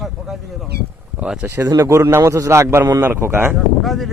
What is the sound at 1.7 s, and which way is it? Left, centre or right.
A man's voice, right.